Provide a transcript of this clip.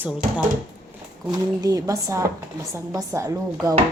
Resulta. Kung hindi basa, basang-basa, lugaw.